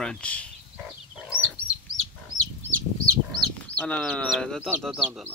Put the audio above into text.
French. Oh, no, no, no, no, don't, don't, don't, don't.